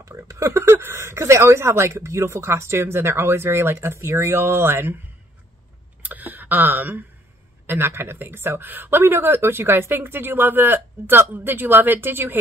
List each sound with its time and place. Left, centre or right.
0.0 s speech: right
6.0 s a woman's voice: right